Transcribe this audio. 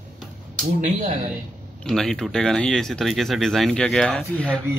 टूट नहीं जाएगा ये? नहीं टूटेगा नहीं, ये इसी तरीके से डिज़ाइन किया गया है। काफ़ी हैवी।